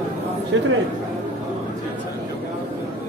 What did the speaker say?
شو تريد؟